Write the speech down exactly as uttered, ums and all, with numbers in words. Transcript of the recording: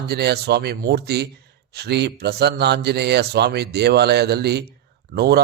ಆಂಜನೇಯ ಸ್ವಾಮಿ ಮೂರ್ತಿ ಶ್ರೀ ಪ್ರಸನ್ನಾಂಜನೇಯ ಸ್ವಾಮಿ ದೇವಾಲಯದಲ್ಲಿ ನೂರ.